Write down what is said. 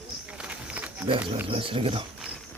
ব্যাস ব্যাস ব্যাস, রেখে দাও।